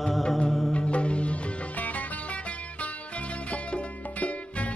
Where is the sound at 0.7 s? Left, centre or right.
Left.